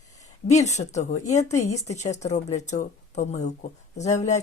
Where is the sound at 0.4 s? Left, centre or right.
Left.